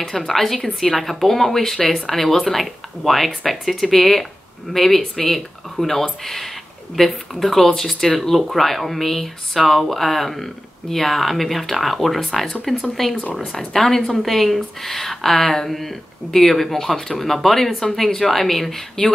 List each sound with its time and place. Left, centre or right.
0.3 s speech: centre
1.8 s speech: centre
2.0 s speech: centre